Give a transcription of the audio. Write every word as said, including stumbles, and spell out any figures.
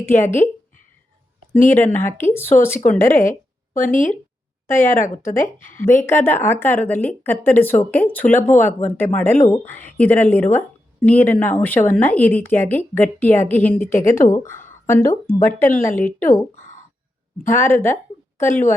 ರೀತಿಯಾಗಿ ನೀರನ್ನು ಹಾಕಿ ಸೋಸಿಕೊಂಡರೆ ಪನ್ನೀರ್ ತಯಾರಾಗುತ್ತದೆ. ಬೇಕಾದ ಆಕಾರದಲ್ಲಿ ಕತ್ತರಿಸೋಕೆ ಸುಲಭವಾಗುವಂತೆ ಮಾಡಲು ಇದರಲ್ಲಿರುವ ನೀರಿನ ಅಂಶವನ್ನು ಈ ರೀತಿಯಾಗಿ ಗಟ್ಟಿಯಾಗಿ ಹಿಂಡಿ ತೆಗೆದು ಒಂದು ಬಟ್ಟಲಿನಲ್ಲಿಟ್ಟು ಭಾರದ ಕಲ್ಲು.